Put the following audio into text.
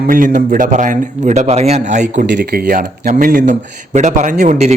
നമ്മിൽ നിന്നും വിട പറയാൻ ആയിക്കൊണ്ടിരിക്കുകയാണ്. നമ്മിൽ നിന്നും വിട പറഞ്ഞുകൊണ്ടിരിക്കുകയാണ്.